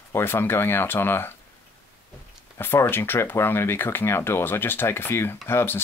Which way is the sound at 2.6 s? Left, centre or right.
Left.